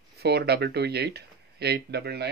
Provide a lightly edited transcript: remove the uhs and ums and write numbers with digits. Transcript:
4228899.